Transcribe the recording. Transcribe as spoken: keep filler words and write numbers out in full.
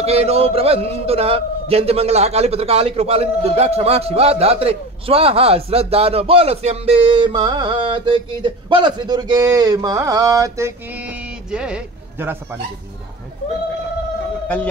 No ब्रवन्तु नः। जयंती मंगला काली भद्रकाली कृपाली दुर्गा क्षमा शिवा धात्रे स्वाहा श्रद्धा नो। बोल श्री अम्बे मात की जय, बोल श्री दुर्गे मात की जय। जरा सा पानी दे दीजिए।